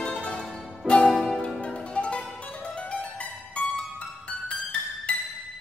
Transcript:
(no speech)